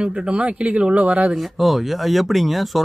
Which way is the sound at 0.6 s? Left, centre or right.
Right.